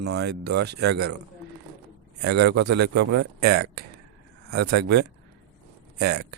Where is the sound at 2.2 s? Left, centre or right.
Right.